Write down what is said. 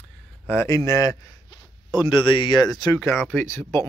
In there, under the two carpets, bottom.